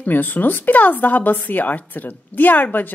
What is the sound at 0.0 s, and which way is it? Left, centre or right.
Speech, left.